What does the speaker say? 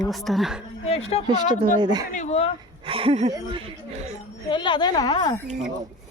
ದೇವಸ್ಥಾನ ಎಷ್ಟು ದೂರ ಇದೆ. ನೀವು ಎಲ್ಲ ಅದೇನಾ?